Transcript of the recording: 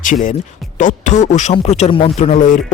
ছিলেন তথ্য ও সম্প্রচার মন্ত্রণালয়ের।